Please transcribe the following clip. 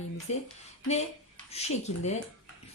Ve şu şekilde.